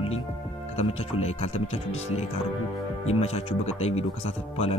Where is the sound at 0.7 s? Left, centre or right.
Left.